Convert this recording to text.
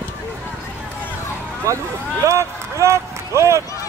Relax, relax, good.